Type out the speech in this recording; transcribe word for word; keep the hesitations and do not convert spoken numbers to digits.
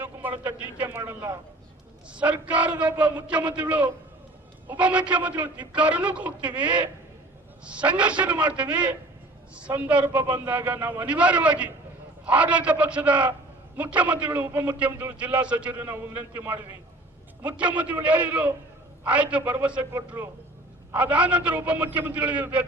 ಶಿವಕುಮಾರ್ ಅಂತ ಟೀಕೆ ಮಾಡಲ್ಲ. ಸರ್ಕಾರದ ಒಬ್ಬ ಮುಖ್ಯಮಂತ್ರಿಗಳು, ಉಪಮುಖ್ಯಮಂತ್ರಿಗಳು ಧಿಕ್ಕಾರನೂ ಹೋಗ್ತೀವಿ, ಸಂಘರ್ಷ ಮಾಡ್ತೀವಿ. ಸಂದರ್ಭ ಬಂದಾಗ ನಾವು ಅನಿವಾರ್ಯವಾಗಿ ಆಡಳಿತ ಪಕ್ಷದ ಮುಖ್ಯಮಂತ್ರಿಗಳು, ಉಪಮುಖ್ಯಮಂತ್ರಿಗಳು, ಜಿಲ್ಲಾ ಸಚಿವರು ನಾವು ವಿನಂತಿ ಮಾಡಿದ್ವಿ. ಮುಖ್ಯಮಂತ್ರಿಗಳು ಹೇಳಿದ್ರು, ಆಯ್ತು, ಭರವಸೆ ಕೊಟ್ಟರು. ಅದಾದ ನಂತರ ಉಪಮುಖ್ಯಮಂತ್ರಿಗಳಿಗೆ ಬೇಕು.